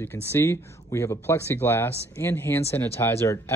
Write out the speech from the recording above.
You can see we have a plexiglass and hand sanitizer at